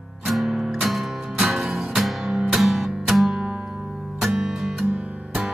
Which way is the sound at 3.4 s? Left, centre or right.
Centre.